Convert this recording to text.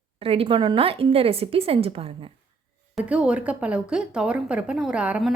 Ready பண்ணணுன்னா இந்த recipe செஞ்சு பாருங்கள். அதுக்கு 1 கப் அளவுக்கு துவரம் பருப்பை நான் ஒரு அரை மணி